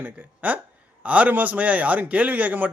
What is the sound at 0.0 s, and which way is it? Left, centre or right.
A man's voice, right.